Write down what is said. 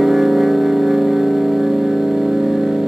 (no speech)